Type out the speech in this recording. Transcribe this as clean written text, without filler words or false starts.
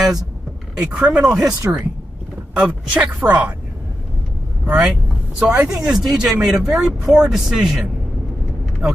Has a criminal history of check fraud. All right? So I think this DJ made a very poor decision.